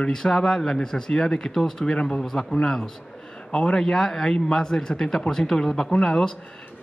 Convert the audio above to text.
Priorizaba la necesidad de que todos estuviéramos vacunados. Ahora ya hay más del 70% de los vacunados.